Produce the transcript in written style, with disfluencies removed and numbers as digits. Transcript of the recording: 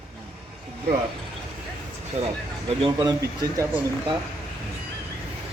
Sobra. Sarap. Lagyan mo pa ng pitsin tsaka paminta.